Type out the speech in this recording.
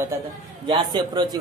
था। जहाँ से अप्रोच।